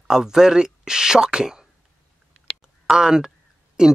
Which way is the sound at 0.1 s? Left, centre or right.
Centre.